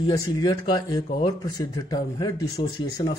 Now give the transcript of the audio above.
T.S. Eliot का एक और प्रसिद्ध टर्म है डिसोसिएशन ऑफ।